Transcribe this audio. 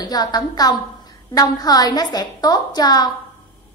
Do tấn công. Đồng thời nó sẽ tốt cho.